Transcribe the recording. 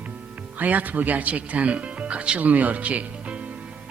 Hayat bu gerçekten kaçılmıyor ki.